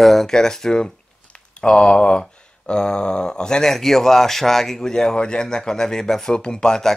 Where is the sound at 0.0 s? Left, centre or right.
Centre.